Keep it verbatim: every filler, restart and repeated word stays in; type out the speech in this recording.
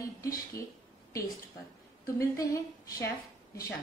Dish के test पर। तो मिलते हैं शेफ निशांत।